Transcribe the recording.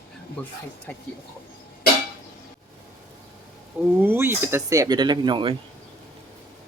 เบิ่งไข่เจียวข่อย อุ้ย เป็นตาแซ่บอยู่เด้อล่ะพี่น้องเอ้ย